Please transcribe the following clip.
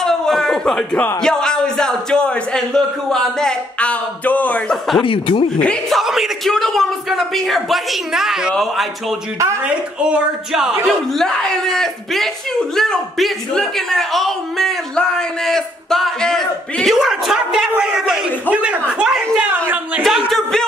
Oh my God. Yo, I was outdoors and look who I met outdoors. What are you doing here? He told me the cuter one was gonna be here, but he not. No, I told you Drake or Josh. You lying ass bitch, you little bitch looking at old man lying ass, thought ass bitch. You wanna talk that way to me? You better quiet down, young lady. Dr. Bill.